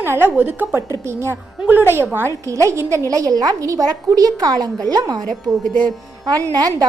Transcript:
நாளாக ஒதுக்கப்பட்டிருப்பீங்க. உங்களுடைய வாழ்க்கையில இந்த நிலையெல்லாம் இனி வரக்கூடிய காலங்களில் மாறப்போகுது. அண்ணன்.